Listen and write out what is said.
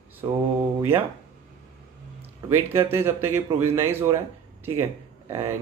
सो या वेट करते हैं जब तक ये प्रोविजनाइज हो रहा है, ठीक है। एंड।